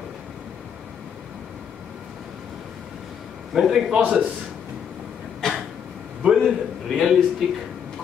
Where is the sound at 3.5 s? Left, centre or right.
Centre.